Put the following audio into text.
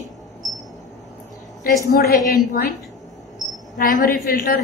Test mode है and point, primary filter.